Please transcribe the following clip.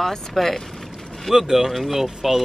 But we'll go and we'll follow.